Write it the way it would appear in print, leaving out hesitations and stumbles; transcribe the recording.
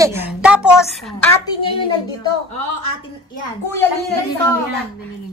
Tapos, ate niya yun nandito. Oo, atin yan. Kuya niya yun nandito sa kabila.